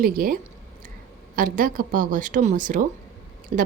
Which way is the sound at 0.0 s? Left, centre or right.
Right.